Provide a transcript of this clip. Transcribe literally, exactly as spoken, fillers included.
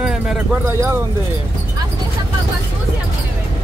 Me recuerda allá donde... Aquí está agua sucia, mire, ve.